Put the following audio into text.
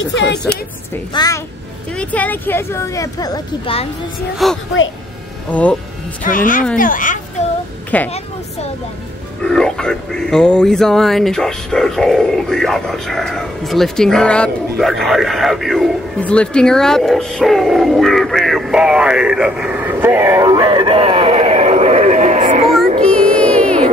A close up of his face. Bye. Do we tell the kids we're gonna put lucky bombs this year? Wait. Oh, he's turning on. After. Okay. Then we'll show them. Look at me. Oh, he's on. Just as all the others have. He's lifting her up. Now that I have you. He's lifting her up. Your soul will be mine forever. Sporky!